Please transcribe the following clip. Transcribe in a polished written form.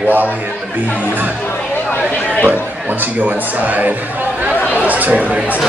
Wally and the Beeve. But once you go inside, it's totally.